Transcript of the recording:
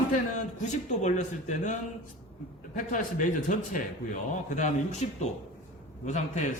상태는 90도 벌렸을 때는 pectoralis major 전체고요. 그 다음에 60도 이 상태에서.